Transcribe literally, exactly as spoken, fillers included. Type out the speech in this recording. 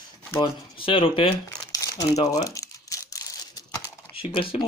Bun, se rupe în două și găsim.